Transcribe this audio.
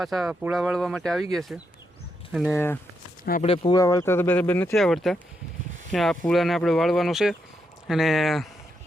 પાછા પૂળા વાળવા માટે આવી ગયા છે અને આપણે પૂળા વાળતા તો બરાબર નથી આવડતા. આ પૂળાને આપણે વાળવાનો છે અને.